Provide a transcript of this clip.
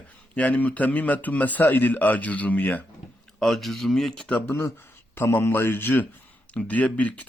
Yani Mütemmimetu Mesailil Acurrumiye. Acurrumiye kitabını tamamlayıcı diye bir kitap.